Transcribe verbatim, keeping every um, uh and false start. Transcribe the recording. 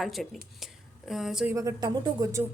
Chutney. So ಇವಾಗ tomato ಗೊಜ್ಜು.